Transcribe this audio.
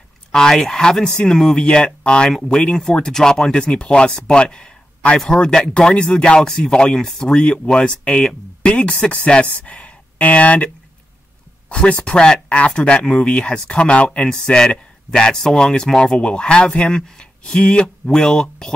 I haven't seen the movie yet. I'm waiting for it to drop on Disney Plus, but I've heard that Guardians of the Galaxy Volume 3 was a big success, and Chris Pratt, after that movie, has come out and said that so long as Marvel will have him, he will